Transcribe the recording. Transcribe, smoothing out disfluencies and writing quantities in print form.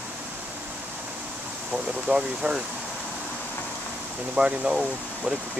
Poor little doggy's hurt. Anybody know what it could be?